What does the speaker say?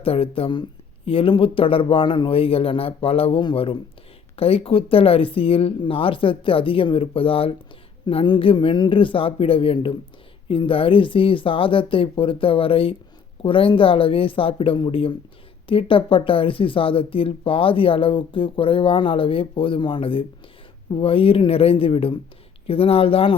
அழுத்தம், எலும்பு தொடர்பான நோய்கள் என பலவும் வரும். கைக்குத்தல் அரிசியில் நார்ச்சத்து அதிகம் இருப்பதால் நன்கு மென்று சாப்பிட வேண்டும். இந்த அரிசி சாதத்தை பொறுத்தவரை குறைந்த அளவே சாப்பிட முடியும். தீட்டப்பட்ட அரிசி சாதத்தில் பாதி அளவுக்கு குறைவான அளவே போதுமானது. வயிறு நிறைந்துவிடும். இதனால்தான்.